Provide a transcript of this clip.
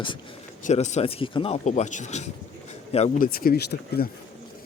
Через Суецький канал побачу зараз. Як буде цікавіше, так підемо.